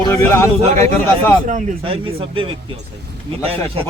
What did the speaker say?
पोरं बिरं आणून जर काय करत असाल. साहेब, मी सभ्य व्यक्ती आहो साहेब. मी त्या लक्षात. विषयात.